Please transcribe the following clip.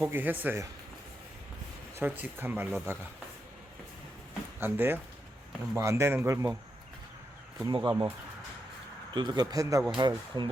포기했어요. 솔직한 말로다가. 안 돼요? 뭐 안 되는 걸 뭐 부모가 뭐 두들겨 팬다고 할 공부.